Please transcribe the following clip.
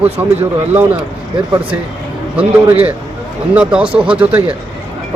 ಸ್ವಾಮೀಜಿಯವರು ಎಲ್ಲವನ್ನು ಏರ್ಪಡಿಸಿ ಬಂದವರಿಗೆ ಅನ್ನ ದಾಸೋಹ ಜೊತೆಗೆ.